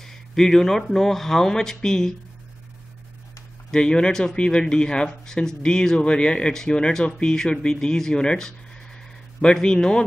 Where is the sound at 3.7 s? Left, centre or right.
Centre.